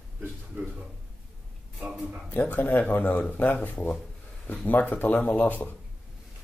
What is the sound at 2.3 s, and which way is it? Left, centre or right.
Speech, left.